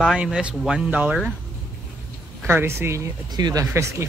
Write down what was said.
Buying this $1, courtesy to the Frisky